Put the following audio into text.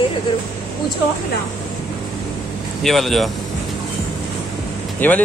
देखा करो, पूछो ना। ये वाला जो है, ये वाली।